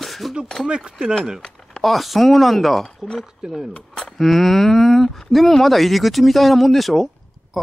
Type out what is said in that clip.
本当米食ってないのよ。あ、そうなんだ。米食ってないの。うーん。でもまだ入り口みたいなもんでしょ？